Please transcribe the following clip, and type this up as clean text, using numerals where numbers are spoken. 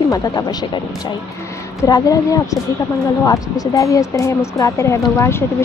मदद अवश्य करनी चाहिए। तो राधे राधे, आप सभी का मंगल हो, आप सभी सदैव ही हंसते रहे, मुस्कुराते रहे। भगवान श्री।